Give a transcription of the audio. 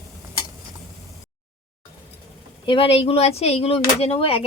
এবার এইগুলো আছে, এইগুলো ভেজে নেবো। এক।